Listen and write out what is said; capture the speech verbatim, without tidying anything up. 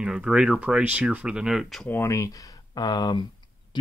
You know, greater price here for the Note twenty. Um,